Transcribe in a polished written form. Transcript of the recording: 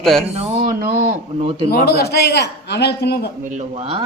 No no no, ತಿನ್ಬಾರ್ದು. ನೋಡುದಷ್ಟ ಈಗ, ಆಮೇಲೆ ತಿನ್ನೋದು. ಇಲ್ಲವ್ವ.